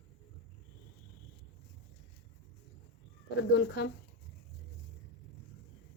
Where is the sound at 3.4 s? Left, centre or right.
Left.